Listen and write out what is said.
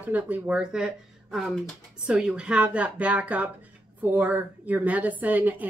Definitely worth it. So you have that backup for your medicine.